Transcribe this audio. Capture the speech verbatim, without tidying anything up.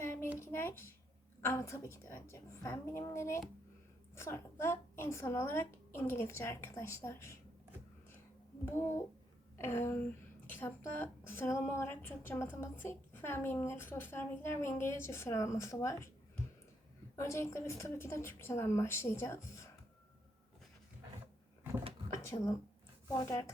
Bilgiler ama tabii ki de önce fen bilimleri, sonra da en son olarak İngilizce arkadaşlar. Bu e, kitapta sıralama olarak Türkçe, matematik, fen bilimleri, sosyal bilgiler ve İngilizce sıralaması var. Öncelikle biz tabii ki de Türkçeden başlayacağız. Açalım. Bu arada.